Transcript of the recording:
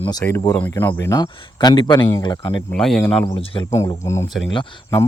Side போர் அமைக்கணும் அப்படின்னா கண்டிப்பாக நீங்கள் எங்களை கான்டாக்ட் பண்ணலாம். எங்களால் முடிஞ்ச ஹெல்ப்பும் உங்களுக்கு பண்ணுவோம், சரிங்களா? நம்ம.